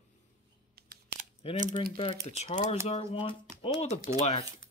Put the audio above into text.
They didn't bring back the Charizard one or the black.